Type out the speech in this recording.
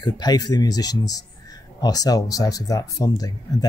Could pay for the musicians ourselves out of that funding, and